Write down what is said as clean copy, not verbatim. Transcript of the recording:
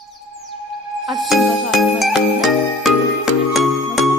А всім бажаю мирного неба і до зустрічі в наступному.